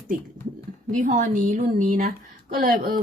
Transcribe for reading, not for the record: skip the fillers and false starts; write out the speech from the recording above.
ติก ยี่ห้อนี้รุ่นนี้นะ ก็เลยเออ